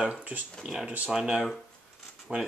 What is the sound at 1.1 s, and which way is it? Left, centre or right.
Speech, centre.